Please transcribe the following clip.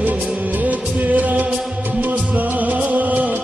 तेरा मजा।